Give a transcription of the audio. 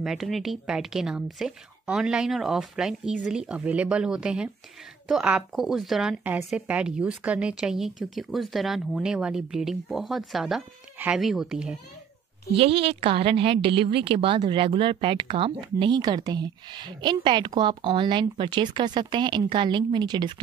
Maternity pad के नाम से ऑनलाइन और offline easily available होते हैं। तो आपको उस दौरान ऐसे पैड यूज़ करने चाहिए क्योंकि उस दौरान होने वाली ब्लीडिंग बहुत ज़्यादा हैवी होती है। यही एक कारण है डिलीवरी के बाद रेगुलर पैड काम नहीं करते हैं। इन पैड को आप ऑनलाइन परचेज कर सकते हैं, इनका लिंक मैं नीचे डिस्क्रिप्शन।